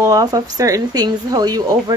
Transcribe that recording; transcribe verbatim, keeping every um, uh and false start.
Off of certain things, how you over.